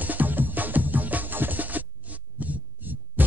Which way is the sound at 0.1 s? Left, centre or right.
Right.